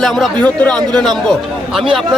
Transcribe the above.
আমরা বৃহত্তর আন্দোলনে নামবো। আমি আপনার।